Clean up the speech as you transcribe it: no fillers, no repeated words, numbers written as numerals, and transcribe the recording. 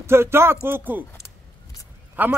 Teta koko.